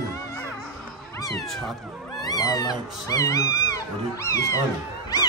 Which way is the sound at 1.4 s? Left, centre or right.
Centre.